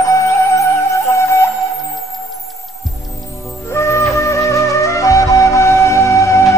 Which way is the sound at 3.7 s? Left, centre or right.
Left.